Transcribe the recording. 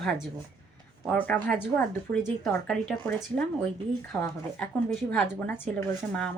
ভাজবো, পরোটা ভাজবো। আর দুপুরে যেই তরকারিটা করেছিলাম ওই দিয়েই খাওয়া হবে। এখন বেশি ভাজবো না, ছেলে বলছে মা।